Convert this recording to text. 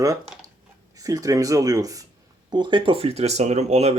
Filtremizi alıyoruz. Bu HEPA filtre sanırım ona.